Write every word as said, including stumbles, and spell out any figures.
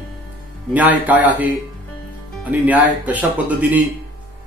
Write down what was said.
न्याय काय आहे आणि न्याय कशा पद्धतीने.